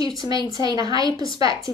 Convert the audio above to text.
You to maintain a higher perspective.